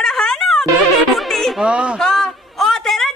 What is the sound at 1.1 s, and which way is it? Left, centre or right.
Music, centre.